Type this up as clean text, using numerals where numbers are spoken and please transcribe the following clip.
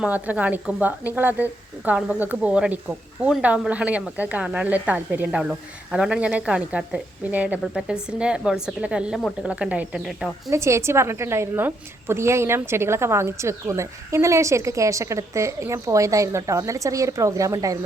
മാത്രം കാണിക്കുമ്പോൾ നിങ്ങളത് കാണുമ്പോൾ നിങ്ങൾക്ക് ബോറടിക്കും. പൂ ഉണ്ടാകുമ്പോഴാണ് നമുക്ക് കാണാനുള്ളൊരു താല്പര്യം ഉണ്ടാവുള്ളൂ. അതുകൊണ്ടാണ് ഞാൻ കാണിക്കാത്തത്. പിന്നെ ഡബിൾ പെറ്റൽസിന്റെ ബോൾസത്തിലൊക്കെ നല്ല മുട്ടുകളൊക്കെ ഉണ്ടായിട്ടുണ്ട് കേട്ടോ. പിന്നെ ചേച്ചി പറഞ്ഞിട്ടുണ്ടായിരുന്നു പുതിയ ഇനം ചെടികളൊക്കെ വാങ്ങിച്ച് വെക്കുമെന്ന്. ഇന്നലെ ഞാൻ ശരിക്കും ക്യാഷൊക്കെ എടുത്ത് ഞാൻ പോയതായിരുന്നു കേട്ടോ. ഇന്നലെ ചെറിയൊരു പ്രോഗ്രാം ഉണ്ടായിരുന്നു.